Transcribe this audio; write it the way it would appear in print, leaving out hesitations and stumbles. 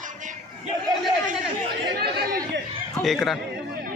एक रन.